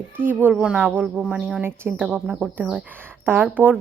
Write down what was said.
কি বলবো না বলবো, মানে অনেক চিন্তা ভাবনা করতে হয়। তারপর।